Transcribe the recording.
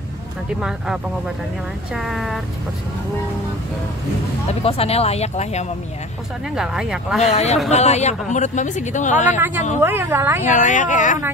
Nanti pengobatannya lancar, cepat sembuh. Tapi kosannya layak lah ya, Mami ya. Kosannya nggak layak lah. Nggak layak, nggak layak. Menurut Mami segitu nggak layak. Kalau nanya gue ya nggak layak. Nggak layak ya. Kalau.